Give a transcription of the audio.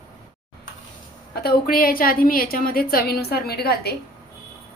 आता उकळी यायच्या आधी मी याच्यामध्ये चवीनुसार मीठ घालते.